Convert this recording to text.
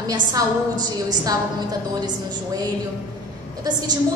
A minha saúde, eu estava com muitas dores no joelho. Eu decidi mudar.